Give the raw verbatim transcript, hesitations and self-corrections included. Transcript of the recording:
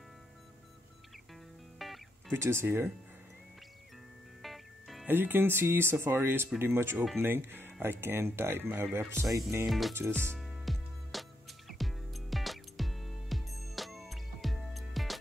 which is here. As you can see, Safari is pretty much opening. I can type my website name, which is